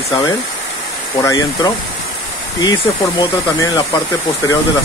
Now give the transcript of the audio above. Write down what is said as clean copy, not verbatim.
Isabel, por ahí entró. Y se formó otra también en la parte posterior de la